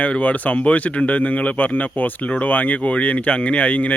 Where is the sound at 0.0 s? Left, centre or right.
Left.